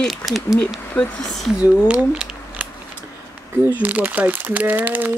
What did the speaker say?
J'ai pris mes petits ciseaux que je vois pas clair.